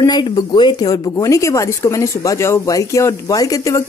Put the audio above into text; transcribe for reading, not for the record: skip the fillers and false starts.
Night भिगोए थे और भिगोने के बाद इसको मैंने सुबह जो है वो बॉयल किया और बॉयल करते वक्त।